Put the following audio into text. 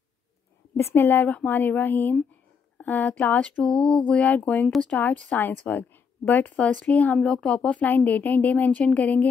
बिस्मिल्लाहिर्रहमानिर्रहीम। Class 2 we are going to start science work, but firstly हम लोग top of line date and day mention करेंगे।